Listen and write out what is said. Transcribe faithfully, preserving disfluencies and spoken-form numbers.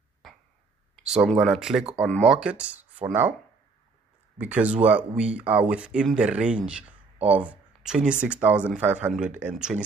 So I'm gonna click on market for now because we are, we are within the range of twenty-six thousand five hundred and twenty.